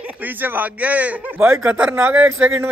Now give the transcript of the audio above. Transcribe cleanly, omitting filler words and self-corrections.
पीछे भाग गए भाई, खतरनाक है, एक सेकंड में।